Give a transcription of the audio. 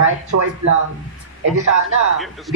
Kahit swipe lang. Eh di sana,